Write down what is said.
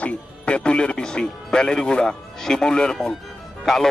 তেঁতুলের বিচি, বেলের গুঁড়া, শিমুলের মূল, কালো।